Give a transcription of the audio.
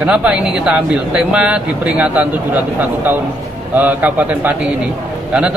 Kenapa ini kita ambil tema di peringatan 701 tahun Kabupaten Pati ini? Karena